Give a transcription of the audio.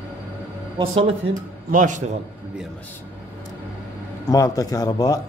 وصلتهن ما اشتغل ال BMS، ما انطى كهرباء.